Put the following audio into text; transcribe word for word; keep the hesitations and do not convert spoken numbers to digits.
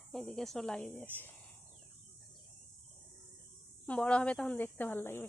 এদিকে সব লাগিয়ে দিয়েছে। বড় হবে তখন দেখতে ভালো লাগবে।